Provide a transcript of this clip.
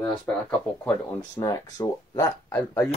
Then I spent a couple quid on snacks. So that I